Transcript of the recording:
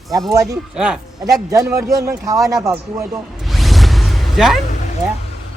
હે ભુવાજી? હા. કદાચ જન વળગ્યો ને મને ખાવા ના ભાવતું હોય તો? જાન. હે.